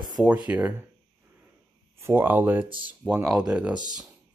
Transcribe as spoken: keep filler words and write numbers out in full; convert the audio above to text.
Four here, four outlets, one outlet that's